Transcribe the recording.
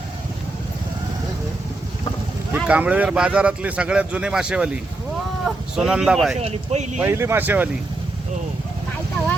ही कांबळवेर बाजारातली सगळ्यात जुनी मासेवाली सुनंदाबाई. पहिली. पहिली मासेवाली. हो. काय.